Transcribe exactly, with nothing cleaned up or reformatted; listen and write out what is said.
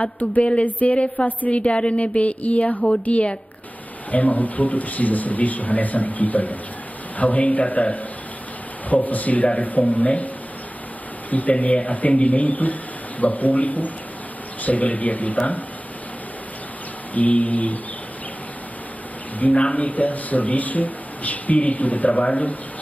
Atu bele jere fasilidade ne'ebé iha ho di'ak. Ema hotu-hotu presiza servisu hanesan ekipa ida. Ha'u hein katak ho fasilidade foun ne'e, ita-nia atendimentu ba públiku sei bele di'ak liután. I dinámika servisu, espíritu de trabalho.